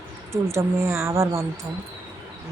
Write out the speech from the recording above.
চুলটা মুই আবার বান্ধম।